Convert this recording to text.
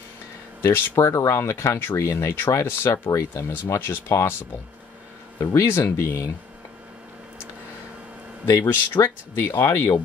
They're spread around the country and they try to separate them as much as possible. The reason being, they restrict the audio.